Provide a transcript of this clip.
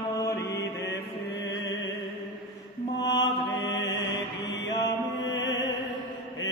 Amor y de fe, Madre, guíame.